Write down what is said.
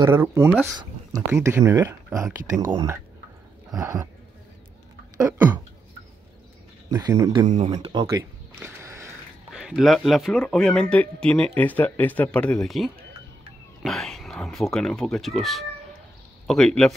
Agarrar unas. Ok, déjenme ver. Aquí tengo una. Ajá. Déjenme un momento. Ok. La flor obviamente tiene esta parte de aquí. Ay, no enfoca, no enfoca, chicos. Ok, la